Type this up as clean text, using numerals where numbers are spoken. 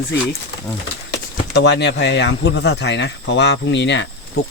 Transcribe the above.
สี ตะวันเนี่ยพยายามพูดภาษาไทยนะ เพราะว่าพรุ่งนี้เนี่ยพวก